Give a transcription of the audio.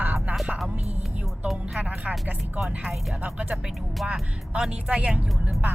3 นะคะ มีอยู่ตรงธนาคารกสิกรไทย เดี๋ยวเราก็จะไปดูว่าตอนนี้จะยังอยู่หรือเปล่า